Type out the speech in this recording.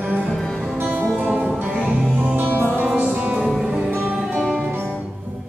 For the rainbow spirit.